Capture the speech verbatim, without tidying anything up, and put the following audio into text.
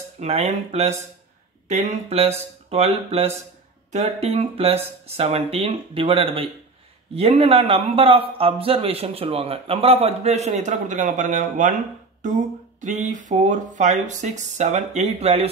Nine plus ten plus twelve plus thirteen plus seventeen divided by என்னன்னா number of observation சொல்லுவாங்க. Number of observation எத்தனை கொடுத்துருக்காங்க பாருங்க. One two three four five six seven eight values.